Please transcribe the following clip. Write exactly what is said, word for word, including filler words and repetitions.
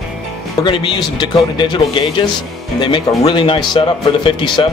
We're going to be using Dakota Digital gauges. They make a really nice setup for the fifty-seven.